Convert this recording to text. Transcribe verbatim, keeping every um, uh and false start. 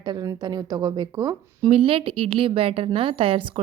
ಅಂತ ನೀವು ತಗೋಬೇಕು. ಮಿಲ್ಲೆಟ್ ಇಡ್ಲಿ ಬ್ಯಾಟರ್ನ ತಯಾರಿಸ್ಕೊಳ್ಳಿ.